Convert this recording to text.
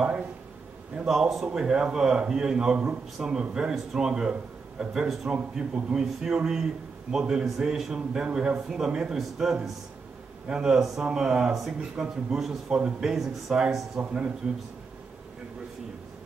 And also we have here in our group some very strong people doing theory, modelization. Then we have fundamental studies and some significant contributions for the basic sciences of nanotubes and graphene.